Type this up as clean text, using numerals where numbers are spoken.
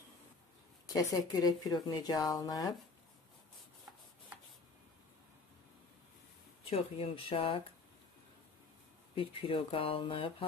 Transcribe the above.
Kəsək görək piroq necə alınıb. Çox yumşaq bir piroq alınıb.